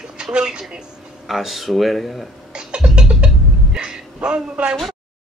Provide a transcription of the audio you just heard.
Really, Chris? I swear to God. Mom be like, what?